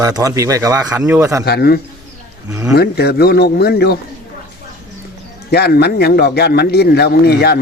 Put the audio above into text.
ถอนปีกไว้ก็ว่าขันอยู่ว่าซั่น ขัน เหมือนเติบอยู่ นกเหมือนอยู่ ย่านมันหยังดอก ย่านมันดิ้นแล้วมึงนี่ ย่าน